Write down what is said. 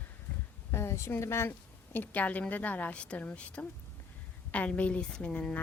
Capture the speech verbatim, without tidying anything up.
Ee, şimdi ben ilk geldiğimde de araştırmıştım. Elbeyli isminin.